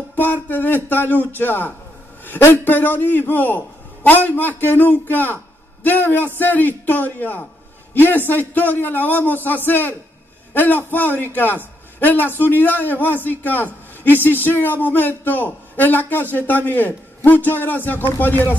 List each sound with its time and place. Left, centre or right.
0.1 s a man's voice: left